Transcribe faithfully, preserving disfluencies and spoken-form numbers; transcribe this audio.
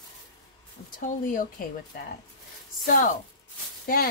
I'm totally okay with that. So then